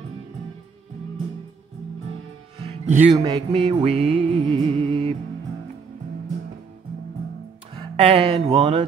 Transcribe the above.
You make me weep and wanna